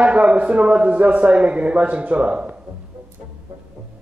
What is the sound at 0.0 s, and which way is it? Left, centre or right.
A man's voice, right.